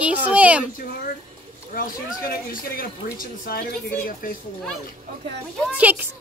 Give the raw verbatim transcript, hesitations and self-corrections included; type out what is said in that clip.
Swim. Too hard, or else you're just gonna you're just gonna get a breach in the side of it. And you're gonna get a face full of water. Okay. Kicks.